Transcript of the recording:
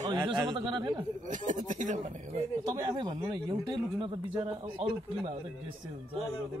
हिजोसम्म त गनाएको थिएन। तपाईँ आफै भन्नु न, एउटै लुक्समा त बिचरा अरू फिल्महरू त ड्रेस चेन्ज हुन्छ। हिरोको।